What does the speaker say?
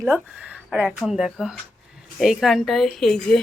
আর এখন দেখো এইখানটায় এই যে।